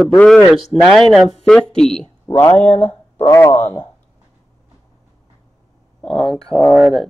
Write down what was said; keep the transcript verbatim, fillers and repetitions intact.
The Brewers, nine of fifty, Ryan Braun. On card.